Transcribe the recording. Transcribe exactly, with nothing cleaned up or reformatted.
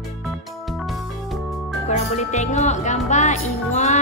Korang boleh tengok gambar in one.